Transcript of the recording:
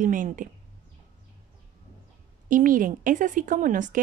Y miren, es así como nos queda.